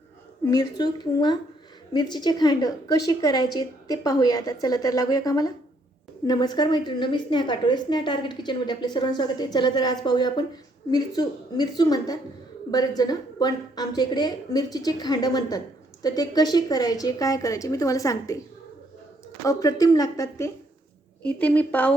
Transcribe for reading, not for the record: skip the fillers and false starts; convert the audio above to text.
मिरचू किंवा मिरचीचे खांड कसे करायचे ते पाहूया आता. चला तर लागूया कामाला. नमस्कार मैत्रिणी, मी स्नेहा काटोळे, स्नेहा टार्गेट किचनमध्ये आपले सर्वांचं स्वागत आहे. चला तर आज पाहूया आपण मिरचू. मिरचू म्हणतात बरेच जण, पण आमच्या इकडे मिरचीचे खांड म्हणतात. तर ते कसे करायचे, काय करायचे मी तुम्हाला सांगते. अप्रतिम लागतात ते. इथे मी पाव.